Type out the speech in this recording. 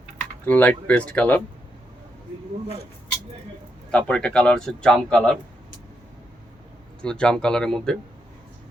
Light paste colour. তারপর একটা colour হচ্ছে জাম কালার, জাম কালারের মধ্যে।